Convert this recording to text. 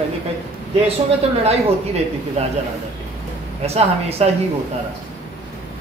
पहले कई देशों में तो लड़ाई होती रहती थी राजा राजा के, ऐसा हमेशा ही होता रहा।